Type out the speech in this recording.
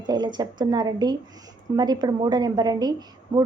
ఇలా చెప్తున్నారండి. మరి ఇప్పుడు మూడో నెంబర్ అండి. మూడో.